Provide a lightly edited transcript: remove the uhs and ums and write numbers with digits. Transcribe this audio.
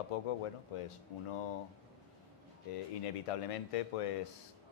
A poco, bueno, pues uno inevitablemente pues.